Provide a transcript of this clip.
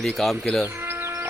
काम केलं.